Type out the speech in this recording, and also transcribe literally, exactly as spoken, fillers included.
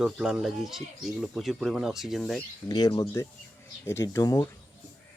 Plant লাগিয়েছি, এগুলো প্রচুর পরিমাণে অক্সিজেন দেয় গৃহের মধ্যে। এটি ডুমুর।